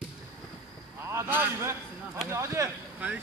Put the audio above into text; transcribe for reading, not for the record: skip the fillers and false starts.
Aa, daha iyi be. Hadi hadi.